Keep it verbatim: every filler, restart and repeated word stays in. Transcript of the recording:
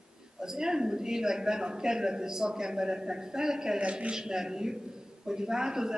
Az elmúlt években a kerületi szakembereknek fel kellett ismerniük, hogy változás.